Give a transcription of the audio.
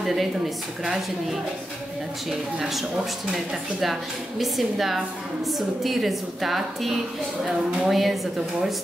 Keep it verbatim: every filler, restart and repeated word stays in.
Redovni su građani, znači naše opštine, tako da mislim da su ti rezultati moje zadovoljstvo.